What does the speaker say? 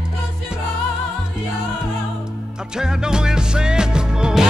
'Cause you're on your own. I tell you, don't even say no more.